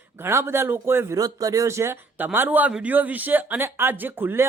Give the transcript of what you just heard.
ઘણા બધા લોકોએ વિરોધ કર્યો છે. તમારું આ વિડીયો વિશે અને આ જે ખુલ્લે